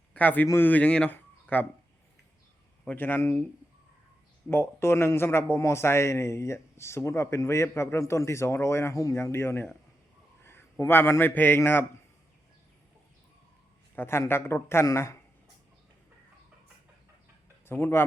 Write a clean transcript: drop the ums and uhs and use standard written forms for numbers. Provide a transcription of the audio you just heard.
ค่าฝีมืออย่างนี้เนาะครับ เพราะฉะนั้น เบาะตัวหนึ่งสำหรับเบาะมอไซค์นี่สมมุติว่าเป็นเวฟครับเริ่มต้นที่200นะหุ้มอย่างเดียวเนี่ย ผมว่ามันไม่แพงนะครับ ถ้าท่านรักรถท่านนะ สมมุติว่า